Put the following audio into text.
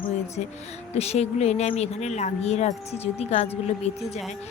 হয়েছে, তো সেগুলো এনে আমি এখানে লাগিয়ে রাখছি। যদি গাছগুলো বেঁচে যায়।